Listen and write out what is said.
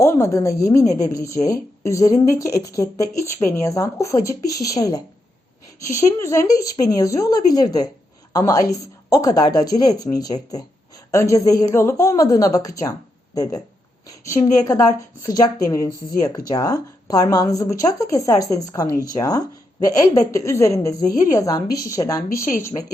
Olmadığına yemin edebileceği, üzerindeki etikette "İç beni" yazan ufacık bir şişeyle. Şişenin üzerinde "İç beni" yazıyor olabilirdi. Ama Alice o kadar da acele etmeyecekti. "Önce zehirli olup olmadığına bakacağım," dedi. Şimdiye kadar sıcak demirin sizi yakacağı, parmağınızı bıçakla keserseniz kanayacağı ve elbette üzerinde zehir yazan bir şişeden bir şey içmek.